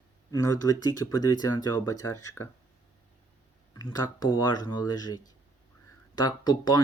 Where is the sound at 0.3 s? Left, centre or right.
Centre.